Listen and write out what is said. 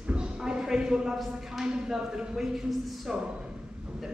I pray your love's the kind of love that awakens the soul, that